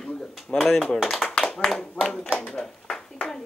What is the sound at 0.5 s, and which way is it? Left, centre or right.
Speech, centre.